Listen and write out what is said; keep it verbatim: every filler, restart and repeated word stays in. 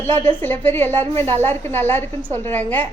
சில பேர் எல்லாருமே நல்லா இருக்கு நல்லா இருக்குன்னு சொல்கிறாங்க.